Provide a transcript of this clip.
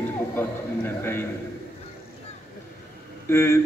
Titkokat ünnepeljük. Ő